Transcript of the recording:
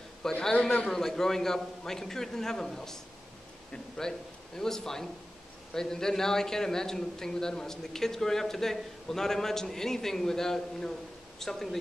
But I remember, like, growing up, my computer didn't have a mouse, right? And it was fine, right? And then now I can't imagine a thing without a mouse. And the kids growing up today will not imagine anything without, something they